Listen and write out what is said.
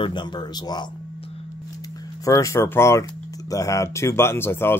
Number as well. First, for a product that had two buttons, I thought it was